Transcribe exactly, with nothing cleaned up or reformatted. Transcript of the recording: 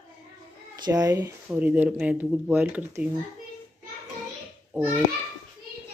चाय और इधर मैं दूध बॉयल करती हूँ। और।